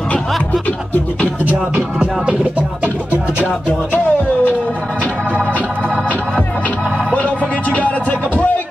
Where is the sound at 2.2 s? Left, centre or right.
Right.